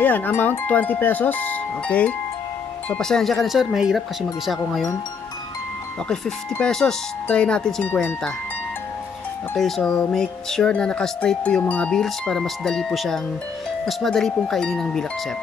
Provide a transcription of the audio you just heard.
Ayan, amount 20 pesos. Okay. So, pasensya ka na sir, mahirap kasi mag-isa ko ngayon. Okay, 50 pesos. Try natin 50. Okay, so make sure na naka-straight po yung mga bills para mas madali pong kainin ng bill accept.